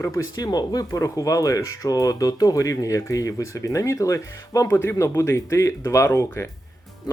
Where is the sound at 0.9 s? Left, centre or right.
Left.